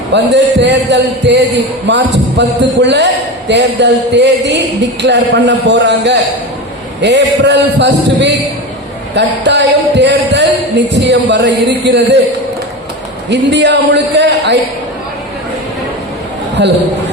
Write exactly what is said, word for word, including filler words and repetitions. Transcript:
வந்து தேர்தல் தேதி மார்ச் பத்துக்குள்ள தேர்தல் தேதி டிக்ளேர் பண்ண போறாங்க. April first week கட்டாயம் தேர்தல் நிச்சயம் வர இருக்கிறது. இந்தியா முழுக்க ஹலோ.